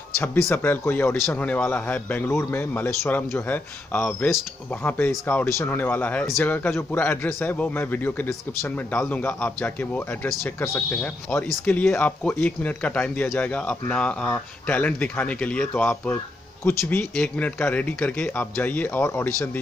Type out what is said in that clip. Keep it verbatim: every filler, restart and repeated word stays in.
छब्बीस अप्रैल को ये ऑडिशन होने वाला है बेंगलुरु में, मल्लेश्वरम जो है वेस्ट, वहाँ पे इसका ऑडिशन होने वाला है। इस जगह का जो पूरा एड्रेस है वो मैं वीडियो के डिस्क्रिप्शन में डाल दूंगा, आप जाके वो एड्रेस चेक कर सकते हैं। और इसके लिए आपको एक मिनट का टाइम दिया जाएगा अपना टैलेंट दिखाने के लिए, तो आप कुछ भी एक मिनट का रेडी करके आप जाइए और ऑडिशन दीजिए।